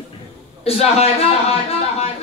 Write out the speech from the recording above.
Zahara.